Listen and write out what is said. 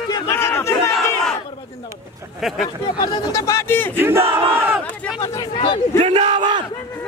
राष्ट्रिय प्रजातन्त्र पार्टी जिन्दाबाद, जिन्दाबाद।